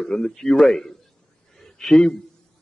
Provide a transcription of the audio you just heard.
That she raised. She